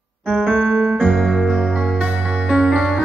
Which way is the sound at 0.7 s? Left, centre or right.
Centre.